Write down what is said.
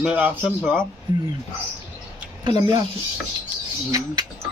May asim, sarap. Kalamyas.